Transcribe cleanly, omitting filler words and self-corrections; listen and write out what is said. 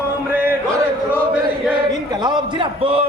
Comrade. Inqilab জিন্দাবাদ।